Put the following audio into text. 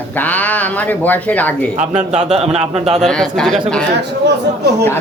তা আমার বয়সের আগে। আপনার দাদা, মানে আপনার দাদার কাছে জিজ্ঞাসা করছেন?